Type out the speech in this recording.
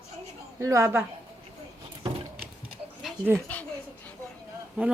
일로 와봐. 네.